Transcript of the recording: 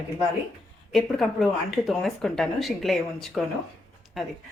ఇవ్వాలి. ఎప్పటికప్పుడు అంట్లు తోమేసుకుంటాను, షింక్లో ఏమి ఉంచుకోను అది.